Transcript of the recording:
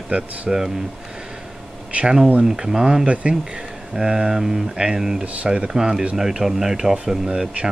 That's channel and command, I think. And so the command is note on, note off, and the